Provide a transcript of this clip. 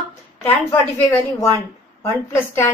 Tan 45 value 1, 1 plus tan.